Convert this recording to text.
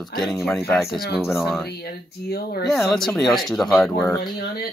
Getting your money back is moving along. At a deal, or yeah, let somebody else do the hard work. Money on it.